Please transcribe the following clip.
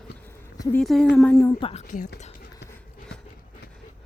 So dito yun naman yung paakyat.